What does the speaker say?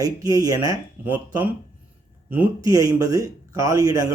ITI என மொத்தம் 150 காலியிடங்கள்.